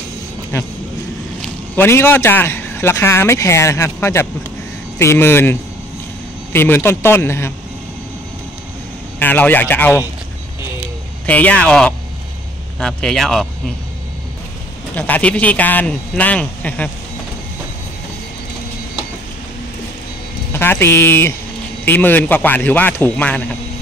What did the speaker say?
วันนี้ก็จะราคาไม่แพงนะครับ ก็จะ40,000 40,000ต้นๆนะครับ เราอยากจะเอา เทหญ้าออก นะครับเทหญ้าออก สาธิตวิธีการนั่งนะครับ ราคา40,000กว่าๆถือว่าถูกมากนะครับ